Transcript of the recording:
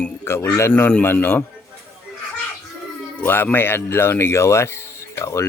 Kaulanon man, no? Wa may adlaw ni gawas. Kaulan.